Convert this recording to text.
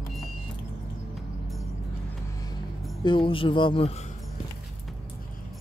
I używamy.